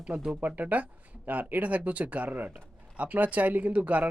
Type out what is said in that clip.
আপনার দোপাট্টাটা, আর এটা থাকবে হচ্ছে গারারাটা। আপনারা চাইলে কিন্তু গারারা।